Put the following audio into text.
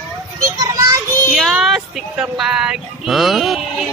Stiker lagi. Ya, stiker lagi. Huh?